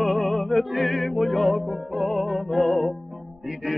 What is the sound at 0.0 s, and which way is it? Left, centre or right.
Music, centre.